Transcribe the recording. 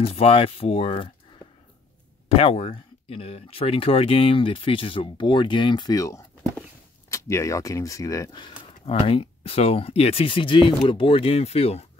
Vie for power in a trading card game that features a board game feel. Yeah, y'all can't even see that. All right, so yeah, TCG with a board game feel.